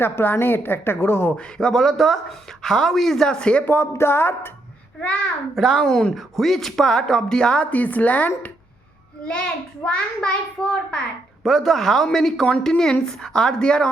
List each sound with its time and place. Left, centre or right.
0.0 s a woman's voice: left
1.4 s a woman's voice: centre
3.7 s a sound: left
4.9 s speech: centre
5.5 s a woman's voice: centre; by 8.3 s left
9.8 s a woman's voice: centre